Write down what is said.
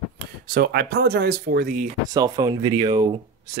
So I apologize for the cell phone video.